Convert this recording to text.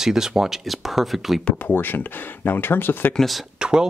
See, this watch is perfectly proportioned. Now, in terms of thickness, 12.